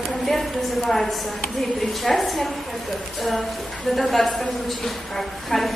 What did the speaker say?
Комплект называется «Деепричастие». Это на татарском звучит как.